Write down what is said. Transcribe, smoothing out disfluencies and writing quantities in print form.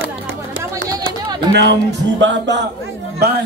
Na mtru baba, bahi.